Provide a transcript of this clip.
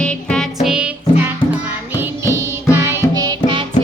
બેઠા છે. ચાખવા મિની ભાઈ બેઠા છે.